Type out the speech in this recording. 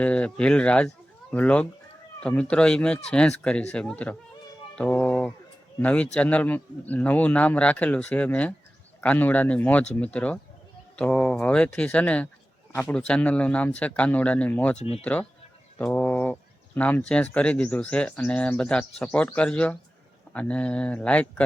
ભીલરાજ vlog. તો મિત્રો, એ મેં ચેન્જ કરી છે મિત્રો. તો નવી ચેનલ, નવું નામ રાખેલું છે મેં કાનુડાની મોજ મિત્રો. તો હવેથી છે ને આપણું ચેનલનું નામ છે કાનુડાની મોજ મિત્રો. તો નામ ચેન્જ કરી દીધું છે અને બધા સપોર્ટ કરજો અને લાઈક.